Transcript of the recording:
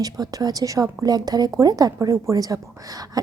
জিনিসপত্র আছে সবগুলো একধারে করে তারপরে উপরে যাব। আর